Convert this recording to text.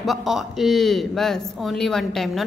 B O L. Bas, only one time. Not.